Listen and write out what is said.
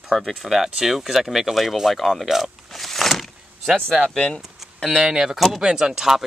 Perfect for that too, because I can make a label like on the go. So that's that bin. And then you have a couple bins on top of